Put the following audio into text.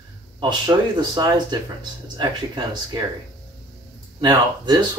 I'll show you the size difference. It's actually kind of scary. Now, this